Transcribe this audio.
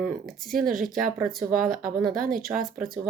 ціле життя працювали або на даний час працювали.